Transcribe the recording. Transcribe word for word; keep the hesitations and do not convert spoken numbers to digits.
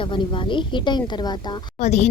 అవ్వనివ్వాలి. Heat అయిన తర్వాత పదిహేను.